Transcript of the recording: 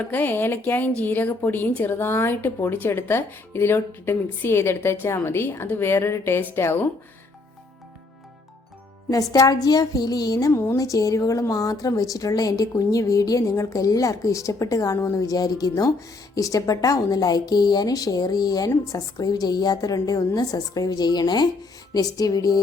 ഏലക്കായും ജീരകപ്പൊടിയും ചെറുതായിട്ട് പൊടിച്ചെടുത്ത് ഇതിലോട്ടിട്ട് മിക്സ് ചെയ്തെടുത്ത് വെച്ചാൽ മതി. അത് വേറൊരു ടേസ്റ്റ് ആവും. നൊസ്റ്റാൾജിയ ഫീൽ ചെയ്യുന്ന 3 ചേരുവകൾ മാത്രം വെച്ചിട്ടുള്ള എന്റെ കുഞ്ഞു വീഡിയോ നിങ്ങൾക്ക് എല്ലാവർക്കും ഇഷ്ടപ്പെട്ട് കാണുമെന്ന് വിചാരിക്കുന്നു. ഇഷ്ടപ്പെട്ടാൽ ഒന്ന് ലൈക്ക് ചെയ്യാനും ഷെയർ ചെയ്യാനും സബ്സ്ക്രൈബ് ചെയ്യാത്തവരുണ്ടെങ്കിൽ ഒന്ന് സബ്സ്ക്രൈബ് ചെയ്യണേ. Next video.